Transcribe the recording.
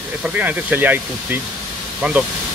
E praticamente ce li hai tutti. Quando